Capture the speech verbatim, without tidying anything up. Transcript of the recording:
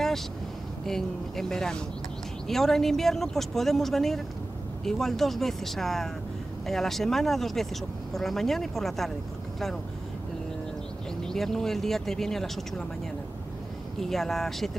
En, en verano. Y ahora en invierno pues podemos venir igual dos veces a, a la semana, dos veces, por la mañana y por la tarde, porque claro, el, en invierno el día te viene a las ocho de la mañana y a las siete.